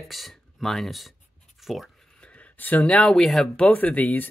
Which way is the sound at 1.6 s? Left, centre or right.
Centre.